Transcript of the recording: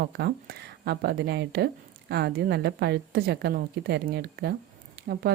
നോക്കാം. അപ്പോൾ അതിനായിട്ട് ആദ്യം നല്ല പഴുത്ത ചക്ക നോക്കി തിരഞ്ഞെടുക്കുക. അപ്പോൾ